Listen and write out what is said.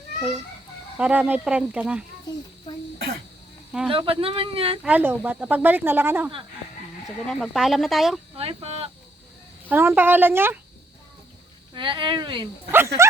Para may friend ka na. Dapat naman yan. Hello, but pagbalik na lang ano. Ah, sige na, magpaalam na tayo. Okay po. Ano ang pangalan niya? Kuya Erwin.